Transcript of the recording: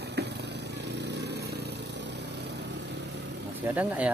Masih ada nggak ya?